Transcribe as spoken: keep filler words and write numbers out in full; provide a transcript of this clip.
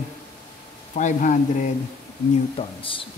five hundred newtons.